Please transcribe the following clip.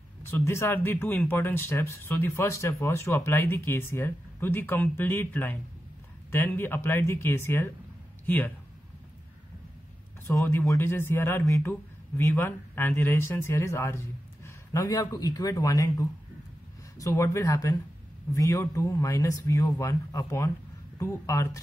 So these are the two important steps. So the first step was to apply the KCL to the complete line. Then we applied the KCL here. So the voltages here are V2, V1 and the resistance here is Rg. Now we have to equate 1 and 2. So what will happen? VO2 minus VO1 upon 2R3.